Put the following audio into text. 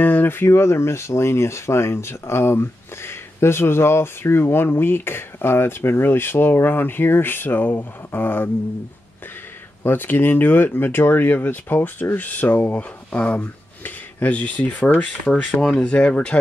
And a few other miscellaneous finds. This was all through 1 week. It's been really slow around here, so let's get into it. Majority of its posters. So as you see, first one is advertising.